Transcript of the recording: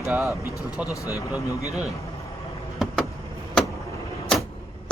가 밑으로 쳐졌어요. 그럼 여기를.